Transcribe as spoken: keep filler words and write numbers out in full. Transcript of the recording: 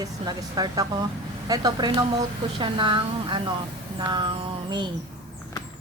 Nag-start ako. Ito, prinomote ko siya ng, ano, ng May.